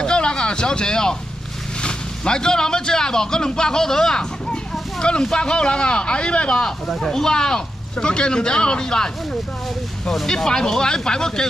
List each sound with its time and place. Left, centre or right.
0.0 s a sound: left
1.8 s speech: left
7.0 s speech: centre
10.2 s speech: centre